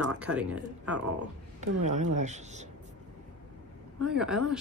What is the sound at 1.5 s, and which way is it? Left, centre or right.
Speech, right.